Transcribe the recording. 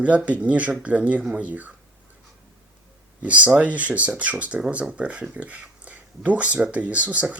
Підніжок для ніг моїх. Ісаї, 66 розділ, перший вірш. Дух Святий Ісуса.